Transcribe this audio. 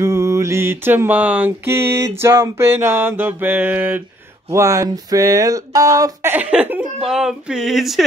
Two little monkey jumping on the bed. One fell off and bumped his.